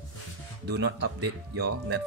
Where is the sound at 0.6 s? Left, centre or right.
Right.